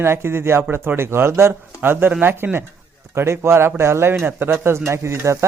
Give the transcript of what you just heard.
નાખી દીધી આપણે થોડીક હળદર. હળદર નાખીને ઘડીક વાર આપણે હલાવીને તરત જ નાખી દીધા હતા.